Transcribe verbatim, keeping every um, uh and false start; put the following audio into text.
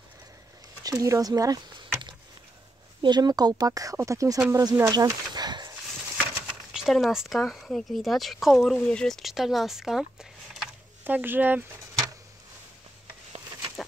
Czyli rozmiar. Bierzemy kołpak o takim samym rozmiarze. Czternastka, jak widać. Koło również jest czternastka. Także tak.